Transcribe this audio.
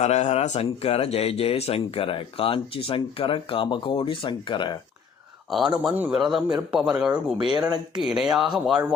ஹரஹர சங்கர ஜெய ஜெய சங்கர, காஞ்சி சங்கர காமகோடி சங்கர. அனுமன் விரதம் இருப்பவர்கள் குபேரனுக்கு இணையாக.